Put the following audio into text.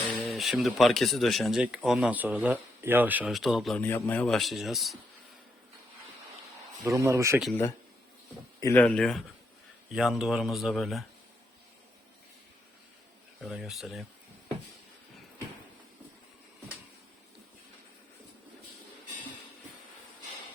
Şimdi parkesi döşenecek. Ondan sonra da yavaş yavaş dolaplarını yapmaya başlayacağız. Durumlar bu şekilde ilerliyor. Yan duvarımız da böyle. Şöyle göstereyim.